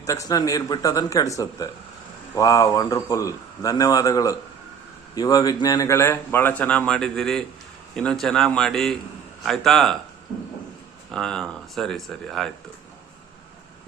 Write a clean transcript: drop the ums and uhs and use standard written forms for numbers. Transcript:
ತಕ್ಷಣ ನೀರು ಬಿಟ್ಟು ಅದನ್ನು ಕೆಡಿಸುತ್ತೆ. ವಾ, ವಂಡರ್ಫುಲ್! ಧನ್ಯವಾದಗಳು ಯುವ ವಿಜ್ಞಾನಿಗಳೇ, ಭಾಳ ಚೆನ್ನಾಗಿ ಮಾಡಿದ್ದೀರಿ. ಇನ್ನೂ ಚೆನ್ನಾಗಿ ಮಾಡಿ, ಆಯಿತಾ? ಹಾಂ, ಸರಿ ಸರಿ, ಆಯಿತು.